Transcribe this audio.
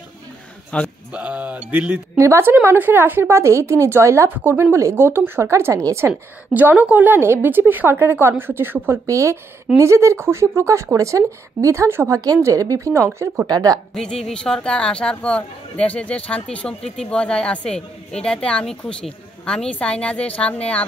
দিল্লি নির্বাচনে মানুষের আশীর্বাদেই তিনি জয়লাভ করবেন বলে গৌতম সরকার জানিয়েছেন। জনকল্যাণে বিজেপি সরকারের কর্মসূচির সুফল পেয়ে নিজেদের খুশি প্রকাশ করেছেন বিধানসভা কেন্দ্রের বিভিন্ন অংশের ভোটাররা। বিজেপি সরকার আসার পর দেশে যে শান্তি সম্প্রীতি বজায় আছে, এটাতে আমি খুশি। আমি চাই না যে সামনে।